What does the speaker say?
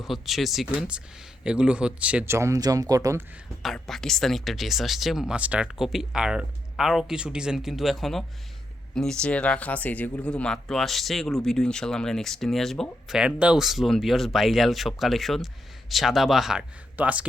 হচ্ছে সিকোয়েন্স, এগুলো হচ্ছে জমজম কটন। আর পাকিস্তানি একটা ড্রেস আসছে মাস্টার্ড কপি। আর আরও কিছু ডিজাইন কিন্তু এখনও নিচে রাখা আছে, যেগুলো কিন্তু মাত্র আসছে। এগুলো ভিডিও ইনশাল্লাহ আমরা নেক্সট নিয়ে আসবো। ফেরদাউস লোন বিয়ার্স ভাইরাল সব কালেকশন, সাদাবাহার। তো আজকে।